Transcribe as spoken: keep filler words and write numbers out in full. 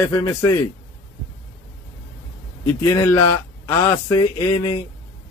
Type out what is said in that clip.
F M C y tienes la A C N.